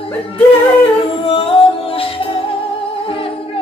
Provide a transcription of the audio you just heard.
But they You're all I have.